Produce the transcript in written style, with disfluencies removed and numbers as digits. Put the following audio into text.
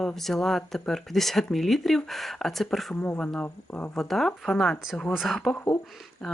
Взяла тепер 50 мл, а це парфумована вода. Фанат цього запаху.